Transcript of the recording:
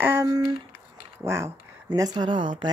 Wow. I mean, that's not all, but.